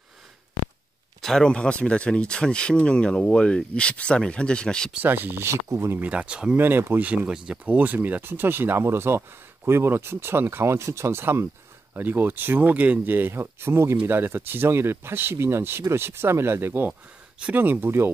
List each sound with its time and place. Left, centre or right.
1.2 s speech: centre
4.9 s speech: right
5.9 s speech: centre
6.6 s speech: right